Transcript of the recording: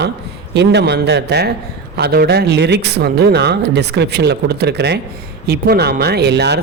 இந்த மந்திரத்தை அதோட லிரிக்ஸ் வந்து நான் டிஸ்கிரிப்ஷனில் கொடுத்துருக்குறேன். இப்போ நாம் எல்லாரும்.